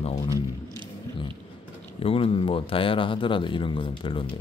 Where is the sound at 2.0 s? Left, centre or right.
Left.